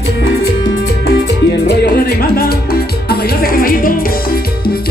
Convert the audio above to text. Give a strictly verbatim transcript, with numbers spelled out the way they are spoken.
Y el rey ordena y manda a bailar de caballito.